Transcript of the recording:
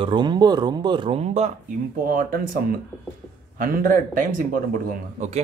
ரொம்ப ரொம்ப ரொம்ப இம்பார்ட்டன்ட் சம்மு, 100 டைம்ஸ் இம்பார்ட்டன்ட் போட்டுக்கோங்க. ஓகே.